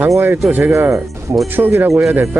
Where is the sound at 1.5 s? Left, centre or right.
Right.